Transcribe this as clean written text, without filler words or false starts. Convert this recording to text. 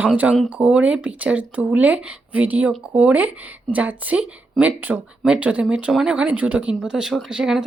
ঝংঝং করে পিকচার তুলে ভিডিও করে যাচ্ছি মেট্রোতে। মেট্রো মানে ওখানে জুতো কিনবো, তো সেখানে।